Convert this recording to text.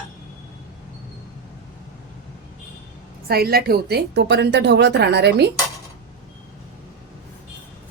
साईडला ठेवते, तोपर्यंत ढवळत राहणार आहे मी.